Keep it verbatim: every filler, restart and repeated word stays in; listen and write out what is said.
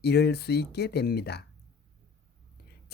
이를 수 있게 됩니다.